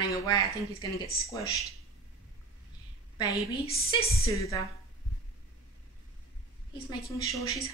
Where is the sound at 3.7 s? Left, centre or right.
Left.